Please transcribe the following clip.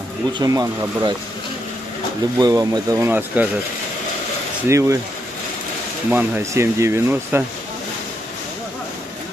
Лучше манго брать. Любой вам это у нас скажет. Сливы. Манго 7,90.